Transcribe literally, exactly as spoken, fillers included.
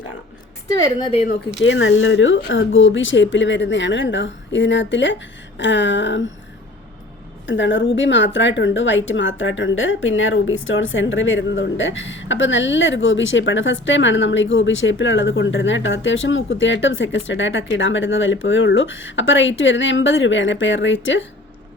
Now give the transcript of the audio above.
കാണാം. നെക്സ്റ്റ് വരുന്നത് നോക്കിക്കേ, നല്ലൊരു ആ, ഗോപി ഷേപ്പിൽ വരുന്നതാണ് കണ്ടോ. ഇതിനകത്തിൽ എന്താണ്, റൂബി മാത്രമായിട്ടുണ്ട്, വൈറ്റ് മാത്രമായിട്ടുണ്ട്, പിന്നെ റൂബി സ്റ്റോൺ സെൻറ്ററിൽ വരുന്നതുണ്ട്. അപ്പോൾ നല്ലൊരു ഗോപി ഷേപ്പാണ്. ഫസ്റ്റ് ടൈമാണ് നമ്മൾ ഈ ഗോപി ഷേപ്പിലുള്ളത് കൊണ്ടുവരുന്നത് കേട്ടോ. അത്യാവശ്യം മുക്കുത്തിയായിട്ടും സെക്കൻഡ് സ്റ്റഡായിട്ടൊക്കെ ഇടാൻ പറ്റുന്ന വലിപ്പമേ ഉള്ളൂ. അപ്പോൾ റേറ്റ് വരുന്നത് എൺപത് രൂപയാണ് പെയർ റേറ്റ്.